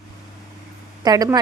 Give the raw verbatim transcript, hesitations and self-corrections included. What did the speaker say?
தடுமாறி.